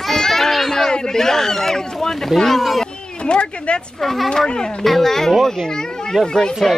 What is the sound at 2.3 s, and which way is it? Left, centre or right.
Speech, centre.